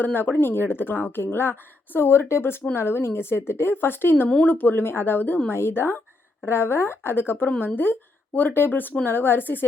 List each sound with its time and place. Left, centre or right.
0.0 s a woman's voice: left